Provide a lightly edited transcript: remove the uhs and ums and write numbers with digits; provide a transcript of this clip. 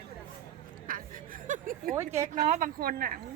โอ้ยเก๊กเนาะบางคนอ่ะ